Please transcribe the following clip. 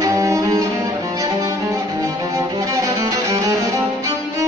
(no speech)